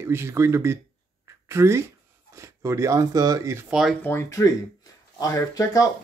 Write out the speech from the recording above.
Which is going to be 3. So the answer is 5.3. I have checked out.